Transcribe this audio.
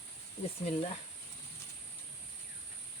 বিসমিল্লাহ।